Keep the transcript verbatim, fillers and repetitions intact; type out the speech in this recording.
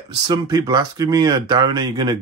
Some people asking me, uh, Darren, are you gonna